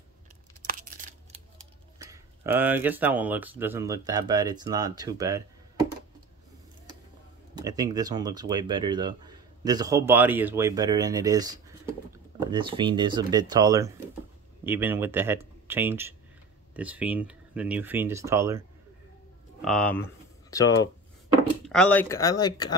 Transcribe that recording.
I guess that one doesn't look that bad. It's not too bad. I think this one looks way better though. This whole body is way better, and it is. This Fiend is a bit taller, even with the head change. This Fiend, the new Fiend, is taller. So I like.